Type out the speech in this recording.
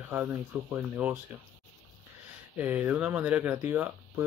En el flujo del negocio. De una manera creativa puede